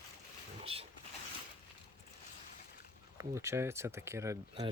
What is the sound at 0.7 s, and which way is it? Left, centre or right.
Speech, centre.